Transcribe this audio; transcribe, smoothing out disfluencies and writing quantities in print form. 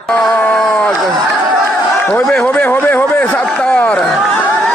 Hobe, hobe, hobe, hobe, Sattar.